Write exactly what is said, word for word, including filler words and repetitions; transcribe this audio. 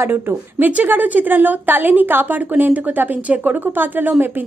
Two బిచ్చగాడు చిత్రంలో తల్లిని కాపాడుకునేందుకు తపించే కొడుకు పాత్రలో మెప్పించారు.